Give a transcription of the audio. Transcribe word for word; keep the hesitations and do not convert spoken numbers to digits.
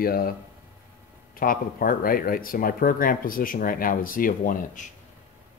Uh, top of the part, right? Right. So my program position right now is Z of one inch.